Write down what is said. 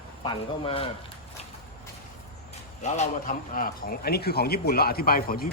ปั่นเข้ามา แล้วเรามาทำของอันนี้คือของญี่ปุ่นเราอธิบายของ